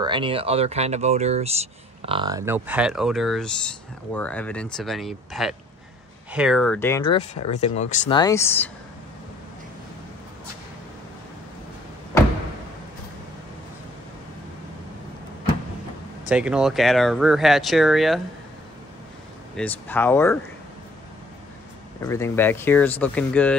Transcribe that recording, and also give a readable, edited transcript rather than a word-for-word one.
Or any other kind of odors, no pet odors or evidence of any pet hair or dandruff. Everything looks nice. Taking a look at our rear hatch area, it is power. Everything back here is looking good.